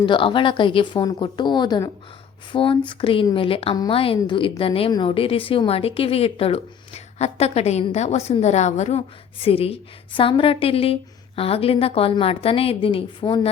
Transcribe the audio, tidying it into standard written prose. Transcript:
ಎಂದು ಅವಳ ಕೈಗೆ ಫೋನ್ ಕೊಟ್ಟು ಹೋದನು. ಫೋನ್ ಸ್ಕ್ರೀನ್ ಮೇಲೆ ಅಮ್ಮ ಎಂದು ಇದ್ದ ನೇಮ್ ನೋಡಿ ರಿಸೀವ್ ಮಾಡಿ ಕಿವಿಗಿಟ್ಟಳು. ಅತ್ತ ಕಡೆಯಿಂದ ವಸುಂಧರಾ ಅವರು, ಸಿರಿ, ಸಾಮ್ರಾಟ್ ಎಲ್ಲಿ? ಆಗ್ಲಿಂದ ಕಾಲ್ ಮಾಡ್ತಾನೇ ಇದ್ದೀನಿ, ಫೋನ್ನ.